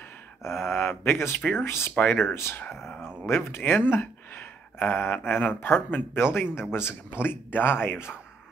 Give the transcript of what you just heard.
Biggest fear? Spiders. Lived in an apartment building that was a complete dive.